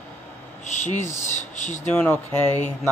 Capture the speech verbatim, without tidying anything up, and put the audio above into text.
She's she's doing okay. Not